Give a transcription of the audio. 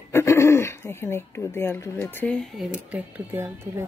এখানে একটু দেয়াল তুলেছে, এদিকটা একটু দেয়াল তুলেছে।